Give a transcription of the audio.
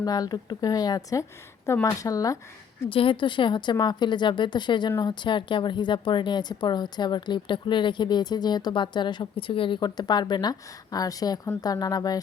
লাল টুকটুকে হয়ে আছে। তো মাশাল্লাহ, যেহেতু সে হচ্ছে মাহফিলে যাবে তো সেই জন্য হচ্ছে আর কি আবার হিজাব পরে নিয়েছে, পরে হচ্ছে আবার ক্লিপটা খুলে রেখে দিয়েছে, যেহেতু বাচ্চারা সব কিছু ক্যারি করতে পারবে না। আর সে এখন তার নানা ভাইয়ের।